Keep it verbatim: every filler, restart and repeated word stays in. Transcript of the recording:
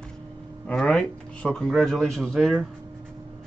All right, so congratulations there.